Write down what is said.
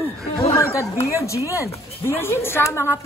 Oh my God, virgin! Virgin siya, mga.